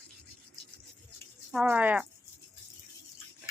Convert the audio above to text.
ทำอะไรอ่ะ